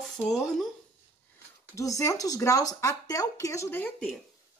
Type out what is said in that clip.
Forno, 200 graus até o queijo derreter.